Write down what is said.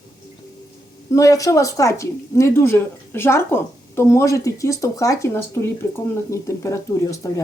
Ну, якщо у вас в хаті не дуже жарко, то можете тісто в хаті на столі при комнатній температурі оставляти.